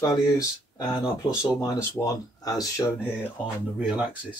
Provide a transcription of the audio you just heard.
Values and our plus or minus 1 as shown here on the real axis.